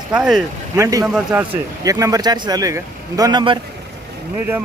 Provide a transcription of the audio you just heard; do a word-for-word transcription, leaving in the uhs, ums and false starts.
काय? मंडी. नंबर चारशे. एक नंबर चारशे चालू आहे का? दोन नंबर? मीडियम.